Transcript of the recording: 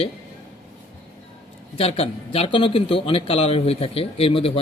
জারকানও কিন্তু অনেক কালারের হয়ে থাকে, এর মধ্যে।